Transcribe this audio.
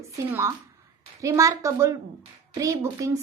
Cinema remarkable pre bookings.